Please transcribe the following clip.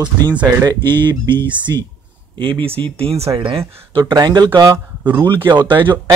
तीन साइड है ABC, ABC तीन साइड है, तो ट्रायंगल का रूल क्या होता है, जो